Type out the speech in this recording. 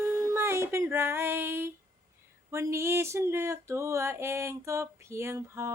ไม่เป็นไร วันนี้ฉันเลือกตัวเองก็เพียงพอ